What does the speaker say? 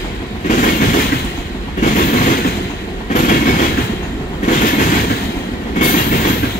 (no speech)